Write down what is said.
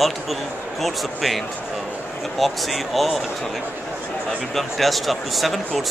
Multiple coats of paint, epoxy or acrylic. We've done tests up to 7 coats.